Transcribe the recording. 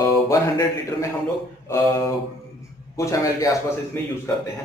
100 litre में हम लोग कुछ ml के आसपास इसमें यूज करते हैं।